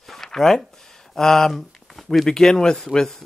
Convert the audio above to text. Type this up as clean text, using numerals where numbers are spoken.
Right? We begin with